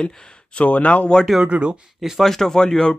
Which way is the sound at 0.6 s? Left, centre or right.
Left.